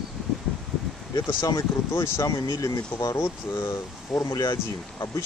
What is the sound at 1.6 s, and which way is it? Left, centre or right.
Speech, left.